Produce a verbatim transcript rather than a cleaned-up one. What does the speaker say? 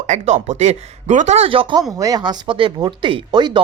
এক দম্পতির। গুরুতর জখম হয়ে হাসপাতালে ভর্তি ওই।